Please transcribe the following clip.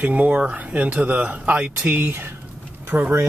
More into the IT program.